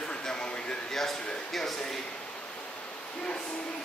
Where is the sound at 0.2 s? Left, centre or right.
Left.